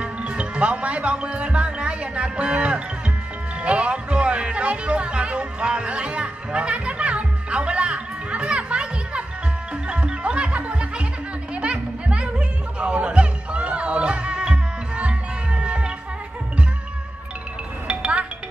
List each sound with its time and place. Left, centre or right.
0.0 s speech: centre
9.8 s music: centre
17.8 s music: centre